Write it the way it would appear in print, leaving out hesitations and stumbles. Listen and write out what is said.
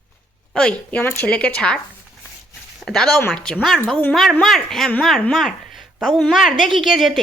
ওই তুই আমার ছেলেকে ছাড়। দাদাও মারছে, মার বাবু মার মার, হ্যাঁ মার মার বাবু মার, দেখি কে যেতে।